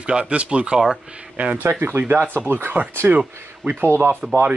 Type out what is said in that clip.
We've got this blue car, and technically that's a blue car too. We pulled off the body.